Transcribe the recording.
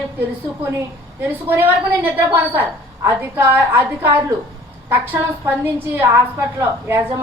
తెలుసుకునే వరకు నేను నిద్రపోను సార్. అధికారులు తక్షణం స్పందించి హాస్పిటల్లో.